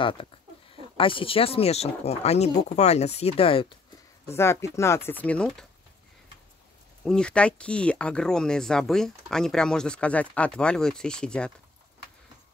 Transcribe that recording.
А сейчас мешанку они буквально съедают за 15 минут. У них такие огромные зубы, они прям, можно сказать, отваливаются и сидят.